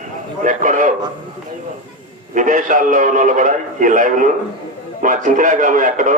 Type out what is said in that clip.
ఎక్కడో విదేశాల్లో ఉన్న వాళ్ళు కూడా ఈ లైవ్ ను మా చింతిరాల గ్రామం ఎక్కడో.